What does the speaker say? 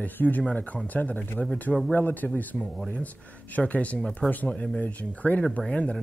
A huge amount of content that I delivered to a relatively small audience, showcasing my personal image and created a brand that I